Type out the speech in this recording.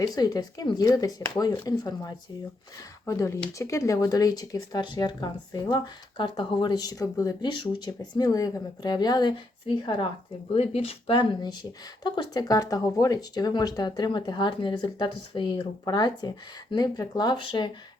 Підписуєте, з ким ділитесь якою інформацією. Водолійчики. Для водолійчиків старший аркан сила. Карта говорить, що ви були б рішучими, сміливими, проявляли свій характер, були більш впевненіші. Також ця карта говорить, що ви можете отримати гарний результат у своїй праці, не приклавши